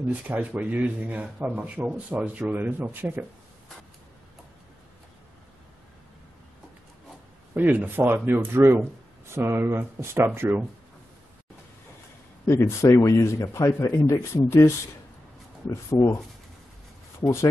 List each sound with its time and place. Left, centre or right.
0.1 s speech: right
7.5 s speech: right
12.4 s speech: left
15.7 s speech: left